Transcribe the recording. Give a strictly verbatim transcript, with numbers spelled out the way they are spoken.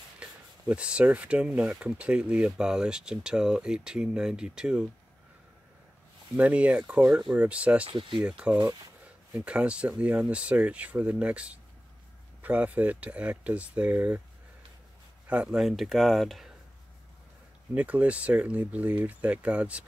With serfdom not completely abolished until eighteen ninety-two. Many at court were obsessed with the occult and constantly on the search for the next prophet to act as their hotline to God. Nicholas certainly believed that God